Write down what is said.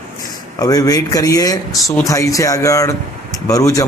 હવે વેઇટ કરીએ શું થાય છે આગળ. ભરૂચ.